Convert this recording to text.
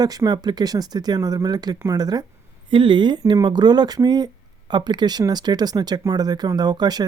Gruhalakshmi application ಸ್ಥಿತಿ ಅನ್ನೋದ್ರ ಮೇಲೆ ಕ್ಲಿಕ್ ಮಾಡಿದ್ರೆ ಇಲ್ಲಿ ನಿಮ್ಮ ಗೃಹಲಕ್ಷ್ಮಿ ಅಪ್ಲಿಕೇಶನ್ನ ಸ್ಟೇಟಸ್ನ ಚೆಕ್ ಮಾಡೋದಕ್ಕೆ ಒಂದು ಅವಕಾಶ.